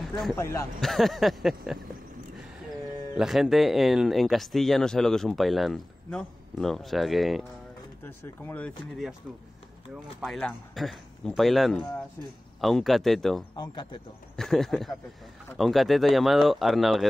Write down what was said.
Un pailán. La gente en Castilla no sabe lo que es un pailán. No. No, o sea que... Entonces, ¿cómo lo definirías tú? Yo como pailán. ¿Un pailán? Sí. A un cateto. A un cateto. A un cateto. A un cateto llamado Arnalguedón.